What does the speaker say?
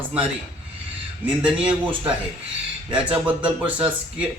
असणारी निंदनीय गोष्ट आहे. याच्याबद्दल प्रशासकीय.